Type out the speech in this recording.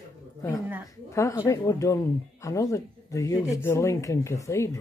In that. Part of it were done, I know that they used the Lincoln Cathedral.